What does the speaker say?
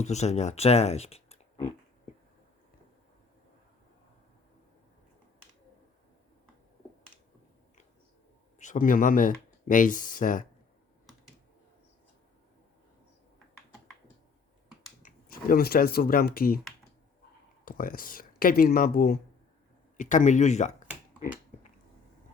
Usłyszenia. Cześć! Przypomnę, mamy miejsce. Strzelców bramki to jest Kevin Mabu i Kamil Jóźwiak.